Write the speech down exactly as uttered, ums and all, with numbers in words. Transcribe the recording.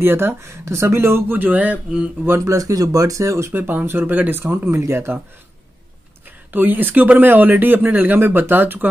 दिया था, तो सभी लोगों को जो है वन प्लस के जो बड्स है उस पर पाँच सौ रुपये का डिस्काउंट मिल गया था। तो इसके ऊपर मैं ऑलरेडी अपने टेलीग्राम पे बता चुका।